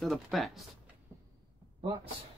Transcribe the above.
They're the best. But